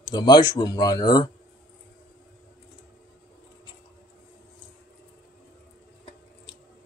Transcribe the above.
The Mushroom Runner.